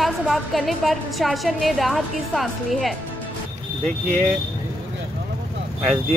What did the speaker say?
समाप्त करने पर प्रशासन ने राहत की सांस ली है। देखिए, SD।